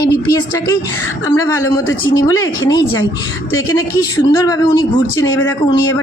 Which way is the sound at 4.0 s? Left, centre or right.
Centre.